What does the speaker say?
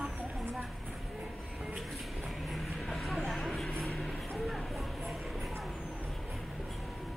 红红的，好漂亮啊！